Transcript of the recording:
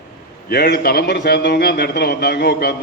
7 தலைமுறை சேர்ந்தவங்க அந்த இடத்துல வந்தாங்க, உட்கார்ந்தாங்க.